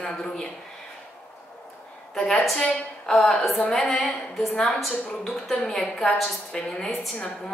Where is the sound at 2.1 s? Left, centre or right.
Centre.